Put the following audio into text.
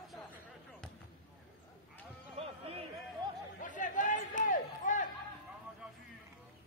Sozinho! Vai chegar aí, velho!